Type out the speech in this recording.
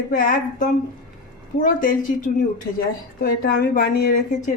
দেখবে একদম পুরো তেল চিটুনি উঠে যায়। তো এটা আমি বানিয়ে রেখেছি।